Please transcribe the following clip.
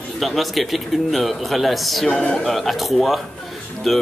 Dans ce qui implique une relation à trois de